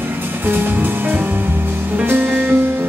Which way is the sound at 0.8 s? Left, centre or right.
Right.